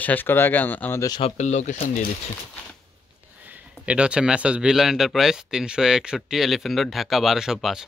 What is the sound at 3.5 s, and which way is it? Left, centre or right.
Speech, centre.